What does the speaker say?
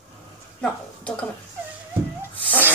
No, tocca a me.